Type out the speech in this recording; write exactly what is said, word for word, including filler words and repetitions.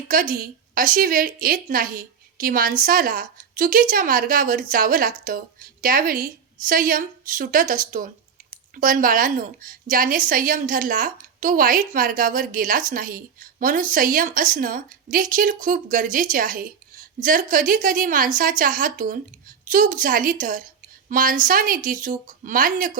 कधी अशी वेळ येत नाही की माणसाला चुकीच्या मार्गावर जावं लागतं, त्यावेळी संयम सुटत असतो. पण बाळांनो, ज्याने संयम धरला तो वाईट मार्गावर गेलाच नाही. म्हणून संयम असणं देखील खूप गरजेचे आहे. जर कधी कधी माणसाच्या हातून चूक झाली तर माणसाने ती चूक मान्य.